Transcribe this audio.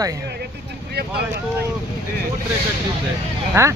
हैं?